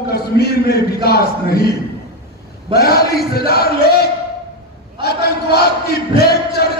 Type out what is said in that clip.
कश्मीर में विकास नहीं। 42,000 लोग आतंकवाद की भेंट चढ़।